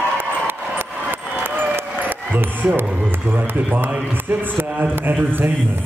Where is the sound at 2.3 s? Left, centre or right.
Right.